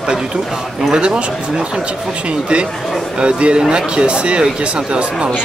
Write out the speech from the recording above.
Pas du tout. Et on va d'abord vous montrer une petite fonctionnalité des LNA qui est assez intéressante. Alors, je